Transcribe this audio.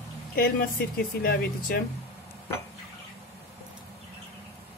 Elma sirkesi ilave edeceğim.